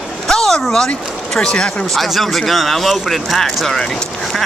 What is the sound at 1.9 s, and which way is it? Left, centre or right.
A man's voice, centre.